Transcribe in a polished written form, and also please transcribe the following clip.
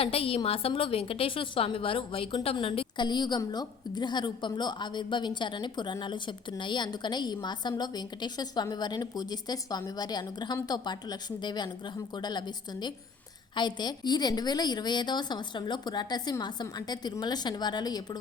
అంటే ఈ మాసంలో వెంకటేశ్వర స్వామి వారు వైకుంఠం నుండి కలియుగంలో విగ్రహ రూపంలో ఆవిర్భవించారని పురాణాలు చెబుతున్నాయి. అందుకనే ఈ మాసంలో వెంకటేశ్వర స్వామి వారిని పూజిస్తే స్వామివారి అనుగ్రహంతో పాటు లక్ష్మీదేవి అనుగ్రహం కూడా లభిస్తుంది. అయితే ఈ 2025వ సంవత్సరంలో పురట్టాసి మాసం అంటే తిరుమల శనివారాలు ఎప్పుడు